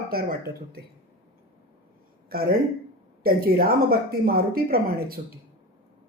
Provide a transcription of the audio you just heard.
अवतार वाटत होते, कारण त्यांची रामभक्ती मारुतीप्रमाणेच होती.